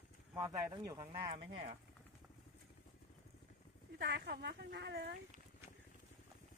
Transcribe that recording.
มอไซค์ต้องอยู่ข้างหน้าไม่ใช่เหรอ พี่ตายขับมาข้างหน้าเลย